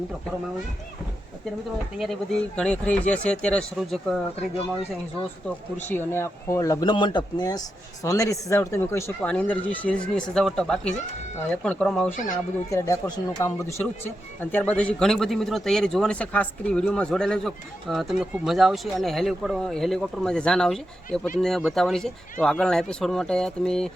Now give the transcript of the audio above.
મિત્રો કરવામાં આવ્યો છે. અત્યારે મિત્રો તૈયારી બધી ઘણી ખરી જે છે અત્યારે શરૂ જ કરી દેવામાં આવી છે. અહીં જોશો તો ખુરશી અને આખો લગ્ન મંડપને સોનેરી સજાવટ તમે કહી શકો. આની અંદર જે સિરીઝની સજાવટ બાકી છે એ પણ કરવામાં આવશે અને આ બધું અત્યારે ડેકોરેશનનું કામ બધું શરૂ જ છે. અને ત્યારબાદ હજી ઘણી બધી મિત્રો તૈયારી જોવાની છે. ખાસ કરી વિડીયોમાં જોડાઈ લેજો, તમને ખૂબ મજા આવશે. અને હેલિકોપ્ટરમાં જે જાન આવશે એ પણ તમને બતાવવાની છે. તો આગળના એપિસોડ માટે તમે.